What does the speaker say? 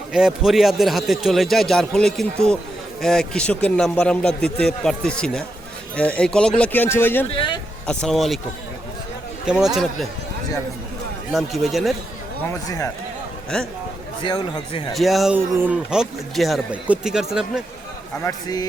ফরিয়াদের হাতে চলে যায়, যার ফলে কিন্তু কৃষকের নাম্বার আমরা দিতে পারতেছি না। এই কলাগুলো কি আনছে ভাইজান? আসসালামু আলাইকুম, কেমন আছেন আপনি? নাম কি ভাইজানের? মোহাম্মদ জিহার। হ্যাঁ, জিয়াউল হক জিহার। জিয়াউল হক জেহার ভাই, কোথেকে আসছেন আপনি? আমার।